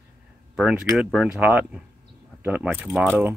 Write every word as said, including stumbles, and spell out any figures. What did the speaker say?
Burns good, burns hot. I've done it in my Kamado.